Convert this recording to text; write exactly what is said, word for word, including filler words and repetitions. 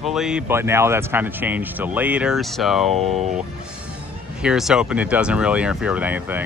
But now that's kind of changed to later, so here's hoping it doesn't really interfere with anything.